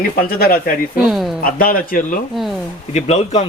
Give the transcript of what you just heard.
అన్ని పంచదార శారీస్, అద్దాల చీరలు. ఇది బ్లౌజ్.